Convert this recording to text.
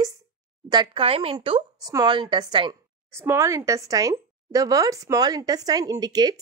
That chyme into small intestine. Small intestine. The word small intestine indicates